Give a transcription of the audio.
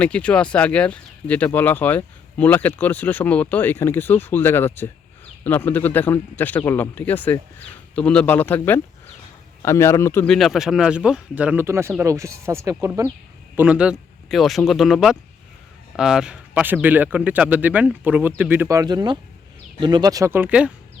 কিছু আছে আগের, যেটা বলা হয় মূলা ক্ষেত করেছিল সম্ভবত, এখানে কিছু ফুল দেখা যাচ্ছে, আপনাদেরকে দেখানোর চেষ্টা করলাম, ঠিক আছে। তো বন্ধুরা ভালো থাকবেন, আমি আরও নতুন ভিডিও আপনার সামনে আসবো। যারা নতুন আসেন তারা অবশ্যই সাবস্ক্রাইব করবেন। বন্ধুদেরকে অসংখ্য ধন্যবাদ, আর পাশে বেল আইকনটি চাপ দিয়ে দিবেন পরবর্তী ভিডিও পাওয়ার জন্য। ধন্যবাদ সকলকে।